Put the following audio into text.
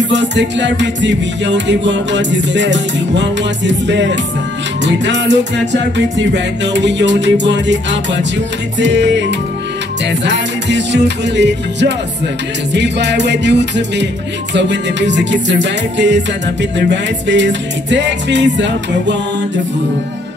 Give us the clarity, we only want what is best, want what is best. We now look at charity right now, we only want the opportunity. That's all it is, truthfully. Just give I what you to me. So when the music hits the right place and I'm in the right space, it takes me somewhere wonderful.